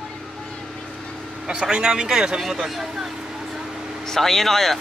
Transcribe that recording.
Ah, sakay namin kayo, sabi mo tol. Sakay nyo na kaya?